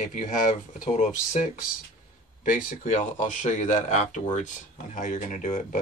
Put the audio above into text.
If you have a total of 6, basically I'll show you that afterwards on how you're going to do it.